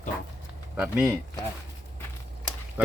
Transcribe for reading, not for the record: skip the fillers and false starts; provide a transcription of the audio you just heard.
ตัดนี่ ใช่